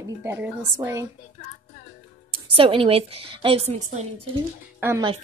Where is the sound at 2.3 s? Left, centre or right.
Centre.